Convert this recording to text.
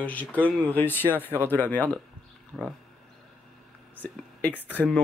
J'ai quand même réussi à faire de la merde. Voilà. C'est extrêmement